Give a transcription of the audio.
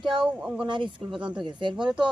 এটাও অঙ্গনওয়াড়ি স্কুল পর্যন্ত গেছে। এরপরে তো।